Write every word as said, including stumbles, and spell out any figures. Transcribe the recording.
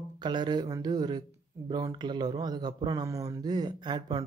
Colour வந்து ஒரு brown கலரில் வரும். அதுக்கப்புறம் நம்ம வந்து ஆட் பண்ணுறோம்.